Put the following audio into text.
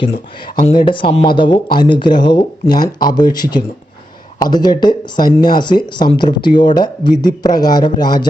അങ്ങയുടെ സമ്മതവും അനുഗ്രഹവും ഞാൻ അപേക്ഷിക്കുന്നു. അത് കേട്ട് സന്യാസി സംതൃപ്തിയോടെ വിധിപ്രകാരം.